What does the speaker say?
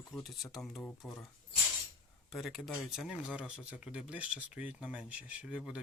Крутиться там до опора. Перекидаються ним, зараз оце туди ближче стоїть на менше. Сюди буде.